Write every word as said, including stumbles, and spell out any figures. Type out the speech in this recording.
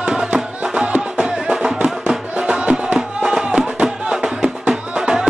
(no speech)